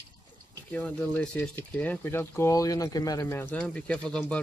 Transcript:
Aqui é uma delícia este aqui, hein? Cuidado com o óleo, não queimar a mesa, hein? Be careful, don't burn.